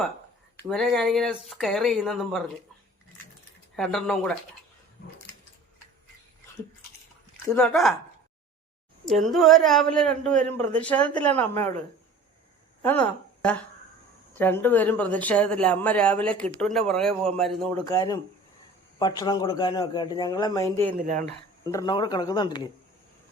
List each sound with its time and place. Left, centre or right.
0.6 s speech: centre
3.8 s speech: centre
7.4 s speech: centre
9.0 s speech: centre
12.8 s a woman's voice: centre
21.0 s speech: right
21.6 s a man's voice: centre